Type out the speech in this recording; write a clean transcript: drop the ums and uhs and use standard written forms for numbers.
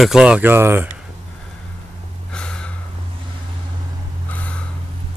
O'clock hour.